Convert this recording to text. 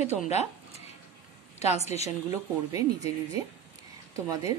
তোমরা ট্রান্সলেশনগুলো করবে নিজে নিজে, তোমাদের।